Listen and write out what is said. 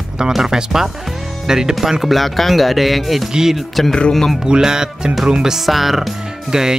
Motor-motor Vespa dari depan ke belakang nggak ada yang edgy, cenderung membulat, cenderung besar, gayanya.